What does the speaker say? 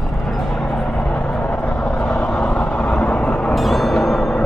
(no speech)